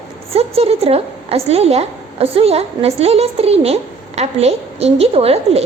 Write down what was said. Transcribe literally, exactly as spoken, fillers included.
सच्चरित्र असलेल्या, असूया नसलेल्या स्त्रीने आपले इंगित ओळखले.